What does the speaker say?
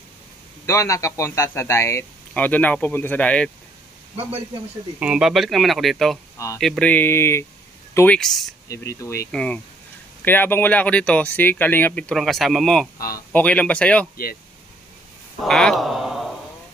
Doon nakapunta sa Daet. Oh, doon ako pupunta sa Daet. Babalik naman siya dito. Babalik naman ako dito. Every 2 weeks. Every 2 weeks. Oh. Kaya abang wala ako dito, si Kalingap Victor ang kasama mo. Okay lang ba sa'yo? Yes. Ha?